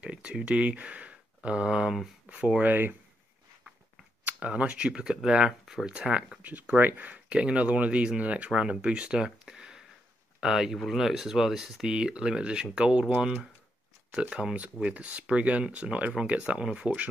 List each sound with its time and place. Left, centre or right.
0.0 s speech: centre
2.7 s speech: right
4.3 s speech: right; by 5.9 s centre
5.9 s speech: centre
6.4 s speech: right